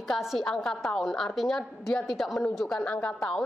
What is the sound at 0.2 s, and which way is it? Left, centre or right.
Speech, centre.